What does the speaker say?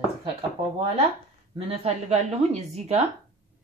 ከቀባው በኋላ ምን እፈልጋለሁኝ እዚህ ጋር?